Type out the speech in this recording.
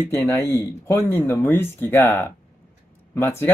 いていない本人の無意識が間違